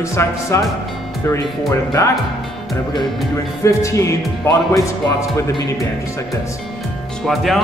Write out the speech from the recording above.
Side to side, 30 forward and back. And then we're gonna be doing 15 body weight squats with the mini band, just like this. Squat down.